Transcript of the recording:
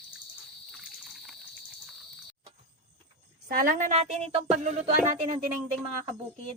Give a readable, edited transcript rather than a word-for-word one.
Salang na natin itong paglulutuan natin ng dinengdeng mga kabukid.